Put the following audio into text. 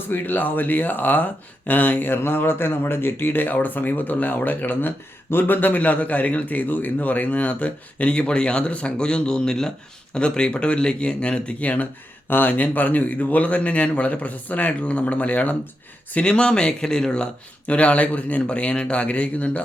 വീട്ടിൽ ആ വലിയ എറണാകുളത്തെ നമ്മുടെ ജെട്ടിയുടെ അവിടെ സമീപത്തുള്ള അവിടെ കിടന്ന് നൂൽബന്ധമില്ലാത്ത കാര്യങ്ങൾ ചെയ്തു എന്ന് പറയുന്നതിനകത്ത് എനിക്കിപ്പോൾ യാതൊരു സങ്കോചവും തോന്നുന്നില്ല. അത് പ്രിയപ്പെട്ടവരിലേക്ക് ഞാൻ എത്തിക്കുകയാണ്. ഞാൻ പറഞ്ഞു, ഇതുപോലെ തന്നെ ഞാൻ വളരെ പ്രശസ്തനായിട്ടുള്ള നമ്മുടെ മലയാളം സിനിമാ മേഖലയിലുള്ള ഒരാളെക്കുറിച്ച് ഞാൻ പറയാനായിട്ട് ആഗ്രഹിക്കുന്നുണ്ട്.